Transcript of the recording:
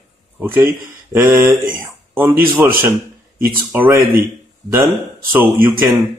Okay, on this version it's already done, so you can